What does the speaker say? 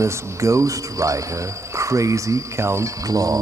Ghost writer, Crazy Count Claus.